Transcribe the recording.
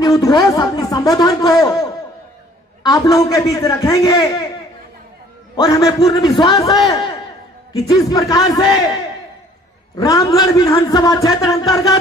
उद्घोष, अपनी संबोधन को आप लोगों के बीच रखेंगे। और हमें पूर्ण विश्वास है कि जिस प्रकार से रामगढ़ विधानसभा क्षेत्र अंतर्गत।